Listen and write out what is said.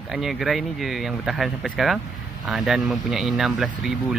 Hanya gerai ni je yang bertahan sampai sekarang dan mempunyai 16,000.